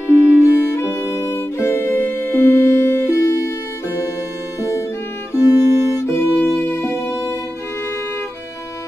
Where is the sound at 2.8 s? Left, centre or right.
Left.